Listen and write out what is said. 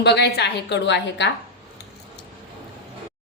बघायचं आहे कडू आहे का.